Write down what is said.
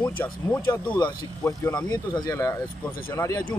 Muchas, muchas dudas y cuestionamientos hacia la concesionaria Jumbo.